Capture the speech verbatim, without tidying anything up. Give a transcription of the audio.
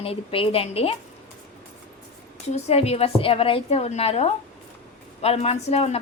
అనేది పెయిడ్ అండి. చూసే వ్యూవర్స్ ఎవరైతే ఉన్నారో వాళ్ళ మనసులో ఉన్న.